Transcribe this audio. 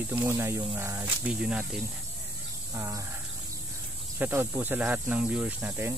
Dito muna yung video natin. Shout out po sa lahat ng viewers natin.